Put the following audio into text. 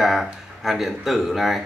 Là hàng điện tử này.